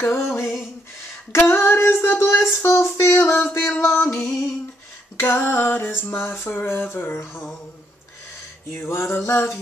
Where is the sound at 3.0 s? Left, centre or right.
Left.